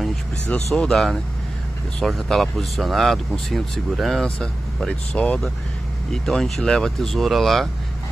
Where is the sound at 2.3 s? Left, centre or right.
Centre.